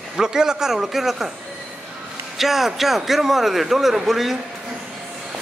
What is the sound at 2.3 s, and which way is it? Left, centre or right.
A man's voice, centre.